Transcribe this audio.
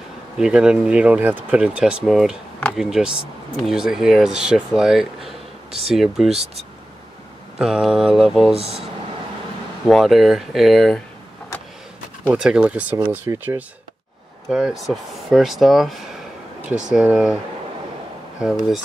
You don't have to put in test mode. You can just use it here as a shift light to see your boost levels, water, air. We'll take a look at some of those features. Alright, so first off, just gonna have this.